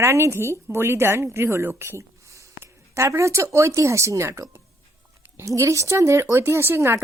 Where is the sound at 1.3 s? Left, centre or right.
Right.